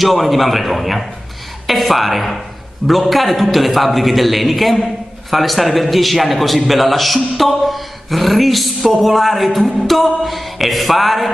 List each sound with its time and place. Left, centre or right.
0.0 s speech: centre